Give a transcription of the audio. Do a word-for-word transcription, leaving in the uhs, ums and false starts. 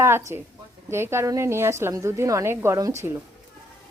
আছে, যেই কারণে নিয়ে আসলাম। দুদিন অনেক গরম ছিল।